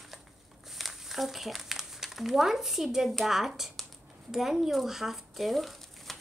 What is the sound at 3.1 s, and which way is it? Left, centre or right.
Speech, centre.